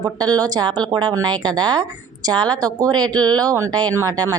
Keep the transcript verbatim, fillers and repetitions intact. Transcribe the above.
బుట్టల్లో చేపలు కూడా ఉన్నాయి కదా, చాలా తక్కువ రేట్లలో ఉంటాయన్నమాట.